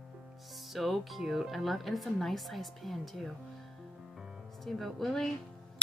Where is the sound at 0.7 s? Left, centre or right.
Centre.